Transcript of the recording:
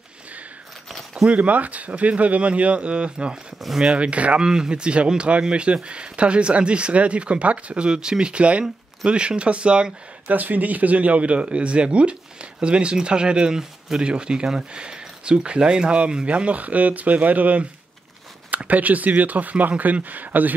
Cool gemacht, auf jeden Fall, wenn man hier ja, mehrere Gramm mit sich herumtragen möchte. Tasche ist an sich relativ kompakt, also ziemlich klein, würde ich schon fast sagen. Das finde ich persönlich auch wieder sehr gut. Also wenn ich so eine Tasche hätte, dann würde ich auch die gerne so klein haben. Wir haben noch zwei weitere Patches, die wir drauf machen können. Also ich